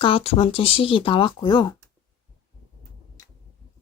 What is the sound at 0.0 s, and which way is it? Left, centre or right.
Speech, left.